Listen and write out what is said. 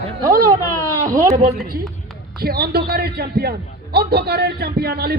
হলো না, হলো বলতেছি সে অন্ধকারের চ্যাম্পিয়ন, অন্ধকারের চ্যাম্পিয়ন আলী।